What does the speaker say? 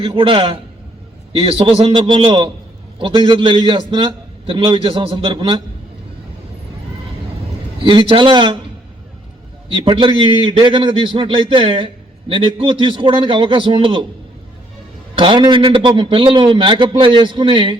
కూడా ఈ శుభ సందర్భంలో కృతజ్ఞతలు తెలియజేస్తున్నా తిరుమల విద్యా సంస్థ తరపున. ఇది చాలా ఈ పర్టికులర్ ఈ డే కనుక తీసుకున్నట్లయితే నేను ఎక్కువ తీసుకోవడానికి అవకాశం ఉండదు. కారణం ఏంటంటే పాపం పిల్లలు మేకప్లో వేసుకుని.